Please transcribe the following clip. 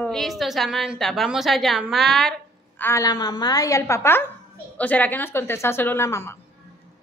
Listo, Samantha. Vamos a llamar a la mamá y al papá. ¿O será que nos contesta solo la mamá?